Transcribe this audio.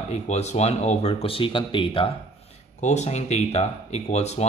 Equals 1 over cosecant theta, cosine theta equals 1.